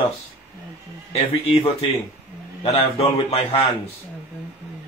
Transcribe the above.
Every evil thing that I have done with my hands.